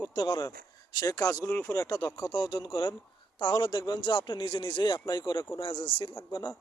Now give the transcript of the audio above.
করতে পারেন, সেই কাজগুলোর উপরে একটা দক্ষতা অর্জন করেন, তাহলে দেখবেন যে আপনি নিজে নিজেই অ্যাপ্লাই করে কোনো এজেন্সি লাগবে না।